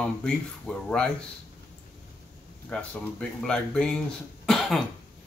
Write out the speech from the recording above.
Beef with rice. Got some big black beans.